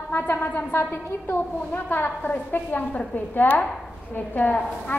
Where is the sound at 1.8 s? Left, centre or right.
Left.